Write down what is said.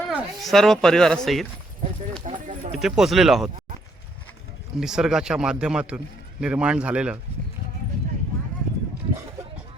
सर्व परिवारासहित इथे पोचलेलो आहोत. निसर्गाच्या माध्यमातून निर्माण झालेलं.